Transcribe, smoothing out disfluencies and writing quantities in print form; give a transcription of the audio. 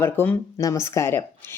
എല്ലാവർക്കും നമസ്കാരം.